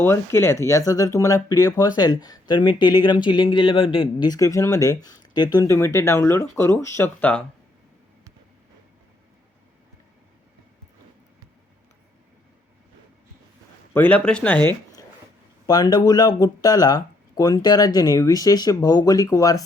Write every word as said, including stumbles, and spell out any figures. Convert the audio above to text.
Cover केले आहेत. याचा जर तुम्हाला P D F असेल तर मी टेलिग्रामची लिंक दिली बघ डिस्क्रिप्शनमध्ये, तेथून तुम्ही ते डाउनलोड करू शकता. पहिला प्रश्न आहे, पांडवुला गुट्टाला कोणत्या राज्याने विशेष भौगोलिक वारसा